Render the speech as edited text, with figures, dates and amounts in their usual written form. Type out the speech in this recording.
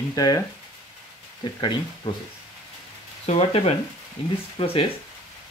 Entire jet cutting process. So what happened in this process?